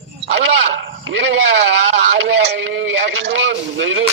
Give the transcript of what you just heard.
ಅಲ್ಲ, ನಿನಗ ಅದ ಯಾಕಂದ್ರೆ ಇದು.